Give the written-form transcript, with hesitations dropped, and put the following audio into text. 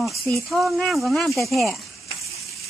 อกสีทองงามก็งามแท้ๆ